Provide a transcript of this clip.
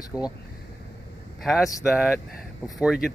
School. Past that, before you get